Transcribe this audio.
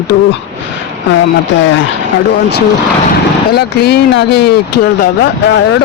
ಮತ್ತು ಅಡ್ವಾನ್ಸು ಎಲ್ಲ ಕ್ಲೀನಾಗಿ ಕೇಳಿದಾಗ ಎರಡು.